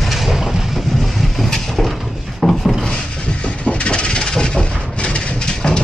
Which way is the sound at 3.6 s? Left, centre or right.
Left.